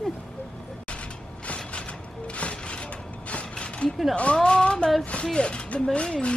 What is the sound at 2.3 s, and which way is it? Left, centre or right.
Mechanisms, left.